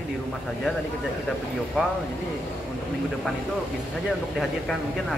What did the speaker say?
Di rumah saja tadi kita video call, jadi untuk minggu depan itu bisa saja untuk dihadirkan. Mungkin.